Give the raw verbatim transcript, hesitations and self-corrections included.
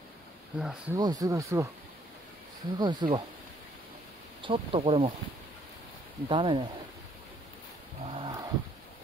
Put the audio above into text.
いや、すごいすごいすごい。すごいすごい。ちょっとこれも、ダメね。あ。